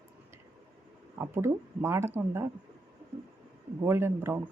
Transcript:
అప్పుడు మాడకుండా golden brown.